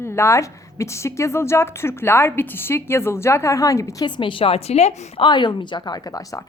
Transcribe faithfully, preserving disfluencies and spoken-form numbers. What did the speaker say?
Bitişik yazılacak, Türkler bitişik yazılacak. Herhangi bir kesme işaretiyle ayrılmayacak arkadaşlar.